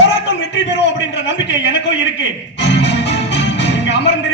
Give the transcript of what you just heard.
போராட்டம் வெற்றி பெறும் அப்படின்ற நம்பிக்கை எனக்கும் இருக்கு. இங்க அமர்ந்து.